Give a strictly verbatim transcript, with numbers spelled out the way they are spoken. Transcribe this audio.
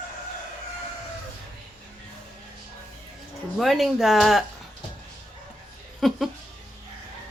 Good morning, Da.